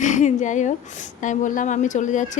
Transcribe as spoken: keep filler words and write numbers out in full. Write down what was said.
যাই হোক, আমি বললাম আমি চলে যাচ্ছি।